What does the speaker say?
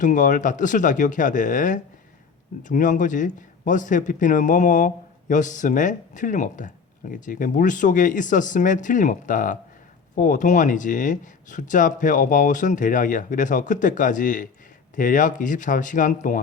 걸 다 뜻을 다 기억해야 돼. 중요한 거지. must have pp는 뭐뭐였음에 틀림없다. 알겠지? 물 속에 있었음에 틀림없다. for 동안이지. 숫자 앞에 about은 대략이야. 그래서 그때까지 대략 24시간 동안.